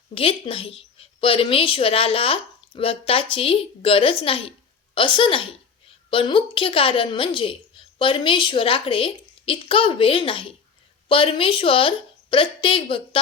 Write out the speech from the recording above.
घेत नाही. परमेश्वराला भक्ताची गरज नाही असं नाही, पण मुख्य कारण म्हणजे परमेश्वराकडे इतका वेळ नाही. परमेश्वर प्रत्येक भक्ता.